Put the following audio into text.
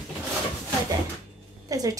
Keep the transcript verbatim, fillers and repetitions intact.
Right there. There's her.